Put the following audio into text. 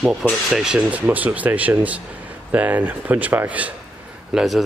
More pull-up stations, muscle-up stations, then punch bags, loads of